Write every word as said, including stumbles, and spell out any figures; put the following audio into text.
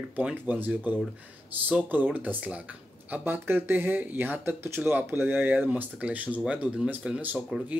Point one zero crore, सौ करोड़ दस लाख। अब बात करते हैं यहाँ तक तो चलो आपको लगेगा यार मस्त कलेक्शन हुआ है, दो दिन में इस फिल्म ने सौ करोड़ की।